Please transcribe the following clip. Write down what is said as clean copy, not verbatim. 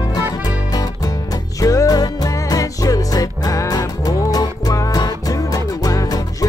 Mais je ne sais pas pourquoi tu l'aimes moi. Je